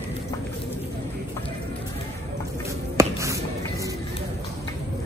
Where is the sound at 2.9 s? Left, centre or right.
Centre.